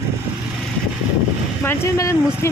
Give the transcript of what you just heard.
ಮಂಚದ ಮೇಲೆ ಮುಸ್ಲಿಂ.